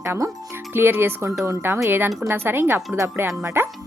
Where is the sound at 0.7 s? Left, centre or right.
Right.